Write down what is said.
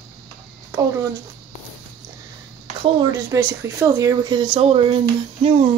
Older one's colored is basically filthier because it's older, and the newer